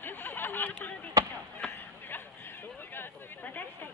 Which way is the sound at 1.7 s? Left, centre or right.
Left.